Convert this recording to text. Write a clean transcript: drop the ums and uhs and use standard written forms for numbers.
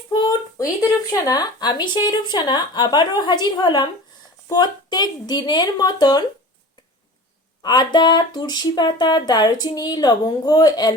food with Rupsana, আমি সেই রূপসানা আবারও হাজির হলাম প্রত্যেক দিনের মতন আদা, তুলসী পাতা, দারুচিনি, লবঙ্গ,